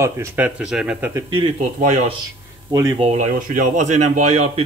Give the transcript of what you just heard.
És petrezselymet, tehát egy pirított vajas, olívaolajos, ugye azért nem vajjal.